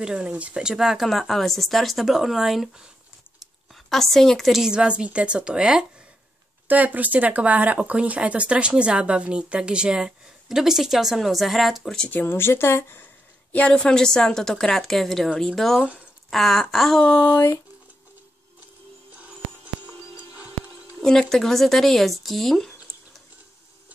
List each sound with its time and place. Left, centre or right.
0.0 s speech: centre
3.7 s a woman's voice: centre
4.6 s speech: centre
6.7 s speech: right; by 11.9 s centre
12.1 s speech: left
13.7 s a woman's voice: centre
17.0 s speech: left
21.0 s speech: centre